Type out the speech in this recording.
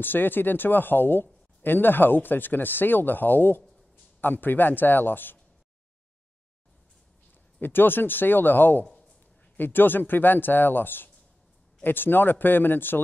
Inserted into a hole in the hope that it's going to seal the hole and prevent air loss. It doesn't seal the hole. It doesn't prevent air loss. It's not a permanent solution.